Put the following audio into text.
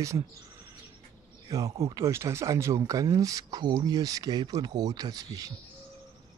Ja, guckt euch das an, so ein ganz komisches Gelb und Rot dazwischen.